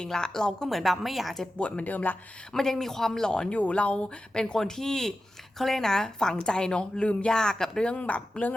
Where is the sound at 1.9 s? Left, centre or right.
Left.